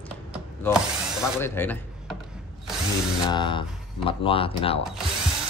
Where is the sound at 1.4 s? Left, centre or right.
Centre.